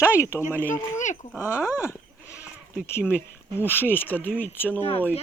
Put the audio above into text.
Таю то маленьку. Велику. А, такими вушиська, дивіться, ну,